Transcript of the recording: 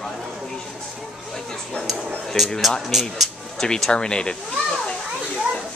They do not need to be terminated.